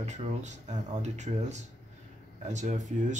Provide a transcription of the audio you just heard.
Rules and audit trails, as I have used.